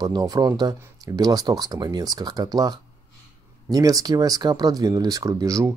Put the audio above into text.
Западного фронта в Белостокском и Минских котлах немецкие войска продвинулись к рубежу